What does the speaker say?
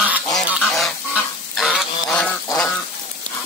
(no speech)